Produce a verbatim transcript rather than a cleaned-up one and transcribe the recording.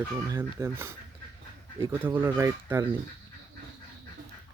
এরকম হ্যান ত্যান, এই কথা বলার রাইট তার নেই।